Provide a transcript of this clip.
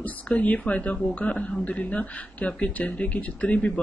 उसका ये फ़ायदा होगा अल्हम्दुलिल्लाह कि आपके चेहरे की जितनी भी।